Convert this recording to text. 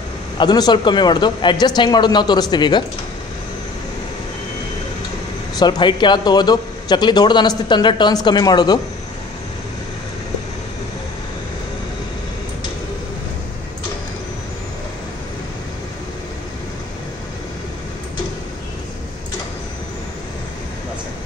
ಅದನ್ನು ಸ್ವಲ್ಪ ಕಮ್ಮಿ ಮಾಡೋದು. ಅಡ್ಜಸ್ಟ್ ಹೆಂಗೆ ಮಾಡೋದು ನಾವು ತೋರಿಸ್ತೀವಿ ಈಗ. ಸ್ವಲ್ಪ ಹೈಟ್ ಕೆಳಗೆ ತೊಗೋದು, ಚಕ್ಲಿ ದೊಡ್ಡದು ಅನಿಸ್ತಿತ್ತಂದ್ರೆ ಟರ್ನ್ಸ್ ಕಮ್ಮಿ ಮಾಡೋದು.